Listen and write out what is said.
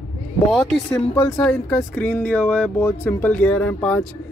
बहुत ही सिंपल सा इनका स्क्रीन दिया हुआ है, बहुत सिंपल गियर हैं, 5।